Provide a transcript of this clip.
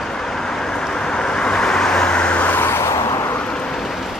(no speech)